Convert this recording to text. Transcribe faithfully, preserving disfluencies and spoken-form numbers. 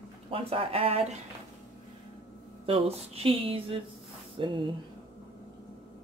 Once I add those cheeses and